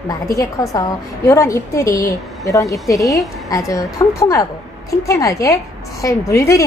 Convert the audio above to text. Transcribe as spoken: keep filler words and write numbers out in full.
마디게 커서 요런 잎들이 요런 잎들이 아주 통통하고 탱탱하게 잘 물들인.